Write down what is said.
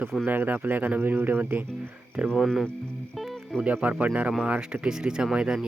पुन्हा एकदा आपल्या एका नवीन व्हिडिओमध्ये. तर भावांनो, उद्या पार पडणारा महाराष्ट्र केसरीचा मैदान.